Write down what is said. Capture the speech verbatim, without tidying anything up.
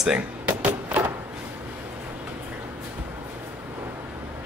Thing.